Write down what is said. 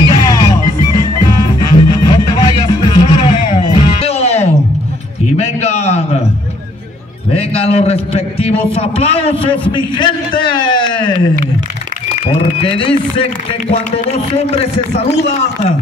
No te vayas, tesoro. Y vengan, vengan los respectivos aplausos, mi gente. Porque dicen que cuando dos hombres se saludan,